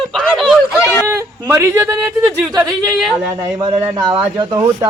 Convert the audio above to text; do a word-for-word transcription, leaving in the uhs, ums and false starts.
તમે મરી ગયો તને તો જીવતા થઈ જઈએ. અલ્યા નહીં મરે, નાવા જો તો હું.